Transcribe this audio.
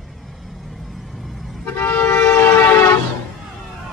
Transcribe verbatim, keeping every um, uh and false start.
(no speech)